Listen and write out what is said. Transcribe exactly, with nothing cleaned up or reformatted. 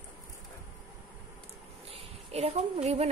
এরকম রিবন।